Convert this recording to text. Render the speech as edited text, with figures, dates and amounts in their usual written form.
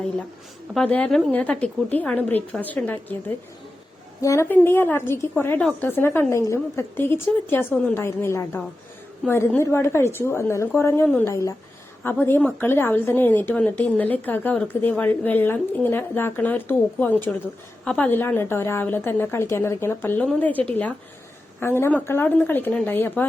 അപ്പോൾ അത് കാരണം ഇങ്ങനെ തട്ടിക്കൂട്ടി ആണ് ബ്രേക്ക്ഫാസ്റ്റ് ഉണ്ടാക്കിയത്. ഞാനപ്പോൾ എൻ്റെ ഈ അലർജിക്ക് കുറേ ഡോക്ടേഴ്സിനെ കണ്ടെങ്കിലും പ്രത്യേകിച്ച് വ്യത്യാസമൊന്നും ഉണ്ടായിരുന്നില്ല കേട്ടോ. മരുന്ന് ഒരുപാട് കഴിച്ചു, എന്നാലും കുറഞ്ഞൊന്നും ഉണ്ടായില്ല. അപ്പോൾ അതേ മക്കൾ രാവിലെ തന്നെ എഴുന്നേറ്റ് വന്നിട്ട് ഇന്നലെ ഇക്കാക്ക അവർക്ക് ഇതേ വെള്ളം ഇങ്ങനെ ഇതാക്കണ ഒരു തൂക്ക് വാങ്ങിച്ചു കൊടുത്തു. അപ്പോൾ അതിലാണ് കേട്ടോ രാവിലെ തന്നെ കളിക്കാൻ ഇറങ്ങിയത്. പല്ലൊന്നും തേച്ചിട്ടില്ല. അങ്ങനെ മക്കളവിടെ നിന്ന് കളിക്കണുണ്ടായി. അപ്പോൾ